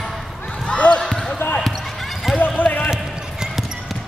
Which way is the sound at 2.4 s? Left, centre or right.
Left.